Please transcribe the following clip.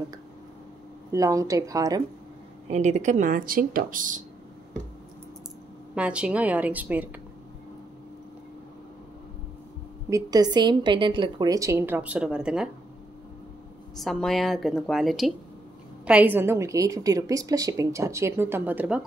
Long type Haram and இதுக்கு matching tops, மேட்சிங்காக இயரிங்ஸுமே இருக்குது. வித் சேம் பெண்டன்ட்டில் இருக்கக்கூடிய செயின் ட்ராப்ஸோடு வருதுங்க. செம்மையாக இருக்குது இந்த குவாலிட்டி. ப்ரைஸ் வந்து உங்களுக்கு 850 rupees plus shipping charge, 850 ரூபா.